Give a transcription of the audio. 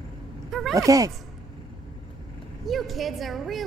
Correct. Okay. You kids are really